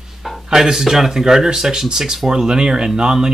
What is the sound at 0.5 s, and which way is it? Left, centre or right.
Speech, centre.